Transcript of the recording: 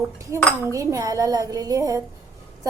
गावठी वांगी मिळायला लागलेली आहेत.